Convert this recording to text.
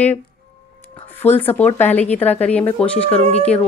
Full support पहले की तरह करिए। मैं कोशिश करूँगी कि।